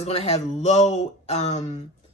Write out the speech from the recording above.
It's going to have low